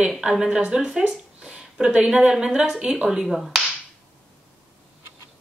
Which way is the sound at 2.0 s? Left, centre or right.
Centre.